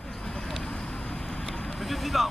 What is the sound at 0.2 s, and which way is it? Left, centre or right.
Vehicle, left.